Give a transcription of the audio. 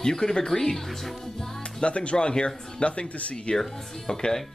You could have agreed. Nothing's wrong here. Nothing to see here, okay?